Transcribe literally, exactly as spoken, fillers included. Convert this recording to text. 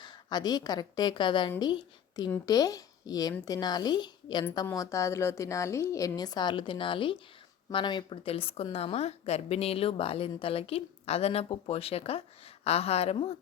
అది కరెక్టే కదండి. తింటే ఏం తినాలి, ఎంత మోతాదులో తినాలి, ఎన్నిసార్లు తినాలి, మనం ఇప్పుడు తెలుసుకుందామా. గర్భిణీలు, బాలింతలకి అదనపు పోషక ఆహారము.